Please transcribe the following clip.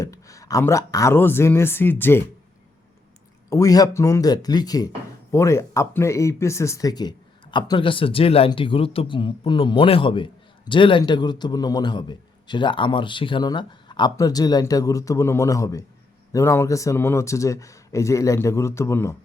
আমরা আরও জেনেছি যে, we have known that লিখে পরে আপনি এই পেসেজ থেকে আপনার কাছে যে লাইনটি গুরুত্বপূর্ণ মনে হবে, যে লাইনটা গুরুত্বপূর্ণ মনে হবে, সেটা আমার শেখানো না, আপনার যে লাইনটা গুরুত্বপূর্ণ মনে হবে, যেমন আমার কাছে মনে হচ্ছে যে এই লাইনটা গুরুত্বপূর্ণ।